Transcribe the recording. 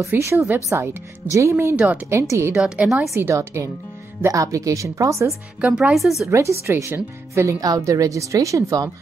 Official website jeemain.nta.nic.in. The application process comprises registration, filling out the registration form,